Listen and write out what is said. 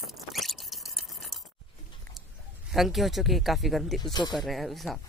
टंकी हो चुकी है काफ़ी गंदी, उसको कर रहे हैं अभी साफ।